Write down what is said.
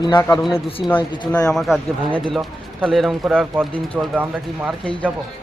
বিনা কারণে দোষী নয়, কিছু নয়, আমাকে আজকে ভেঙে দিল। তাহলে এরকম করে আর কতদিন চলবে? আমরা কি মার খেয়েই যাব?